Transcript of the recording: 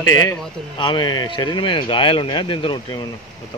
అంటే ఆమె శరీరం మీద గాయాలు ఉన్నాయా? దీంతో ఏమన్నా?